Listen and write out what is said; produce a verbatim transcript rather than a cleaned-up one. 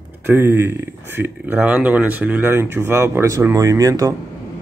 Estoy grabando con el celular enchufado, por eso el movimiento.